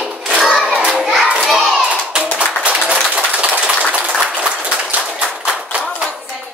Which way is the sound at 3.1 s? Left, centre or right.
Right.